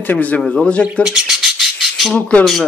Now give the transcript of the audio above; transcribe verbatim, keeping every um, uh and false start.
Temizlemeniz olacaktır. Suluklarını